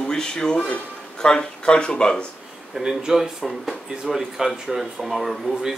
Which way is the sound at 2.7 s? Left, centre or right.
Centre.